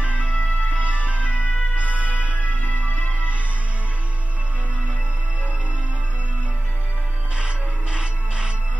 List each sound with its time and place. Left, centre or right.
0.2 s music: left
0.7 s music: right
2.6 s music: left
7.3 s music: right